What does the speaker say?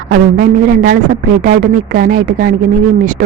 അതുകൊണ്ട് തന്നെ ഇവർ രണ്ടാളും സെപ്പറേറ്റ് ആയിട്ട് നിൽക്കാനായിട്ട് കാണിക്കുന്ന ഈ വിമ്മിഷ്ടം.